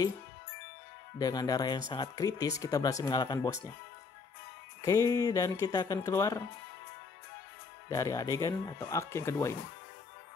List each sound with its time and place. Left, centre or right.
1.1 s speech: centre
4.8 s speech: centre
7.9 s speech: centre